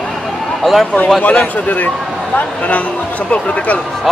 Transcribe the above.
Alarm for what? Alarm sa dire kanang sample critical.